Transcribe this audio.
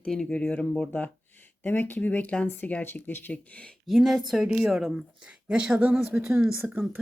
Görüyorum burada. Demek ki bir beklentisi gerçekleşecek. Yine söylüyorum. Yaşadığınız bütün sıkıntı